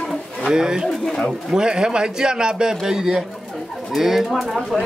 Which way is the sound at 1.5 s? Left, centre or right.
Centre.